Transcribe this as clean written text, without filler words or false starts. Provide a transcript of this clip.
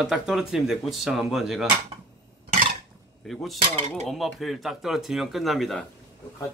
딱 떨어뜨리면 돼. 고추장 한번 제가, 그리고 고추장하고 엄마표를 딱 떨어뜨리면 끝납니다.